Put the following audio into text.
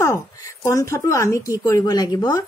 কণ্ঠটো আমি কি কৰিব লাগিব?